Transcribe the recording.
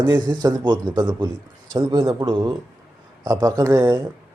అనేసి చనిపోతుంది పెద్ద పులి. చనిపోయినప్పుడు ఆ పక్కనే.